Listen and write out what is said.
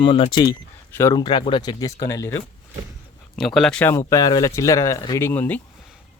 మొన్న వచ్చి showroom track కూడా చెక్ చేసుకొని వెళ్ళారు. 1,36,000 చిల్లర రీడింగ్ ఉంది.